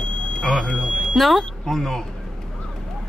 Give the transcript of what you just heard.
Oh, no. No? Oh, no.